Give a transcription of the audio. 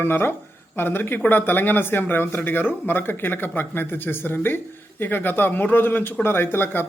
ఉన్నారో వారందరికీ కూడా తెలంగాణ సీఎం రేవంత్ రెడ్డి గారు మరొక కీలక ప్రకటన అయితే చేశారండి. ఇక గత 3 రోజుల నుంచి కూడా రైతుల ఖాతా